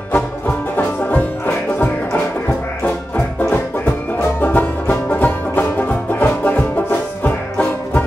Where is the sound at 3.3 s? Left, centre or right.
Left.